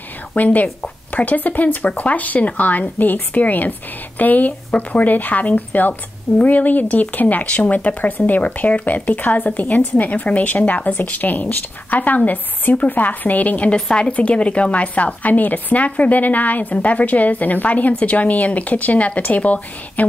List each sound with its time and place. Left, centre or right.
0.4 s a woman's voice: left